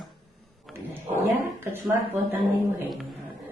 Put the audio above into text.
Я Качмар Богдана Євгенівна.